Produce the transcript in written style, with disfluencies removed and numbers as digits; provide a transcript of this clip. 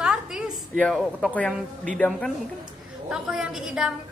Artis. Ya, tokoh yang diidamkan mungkin? Tokoh yang diidamkan.